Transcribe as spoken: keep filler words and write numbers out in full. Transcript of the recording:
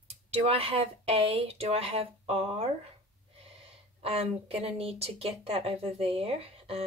Do I have A? Do I have R? I'm gonna need to get that over there. Um,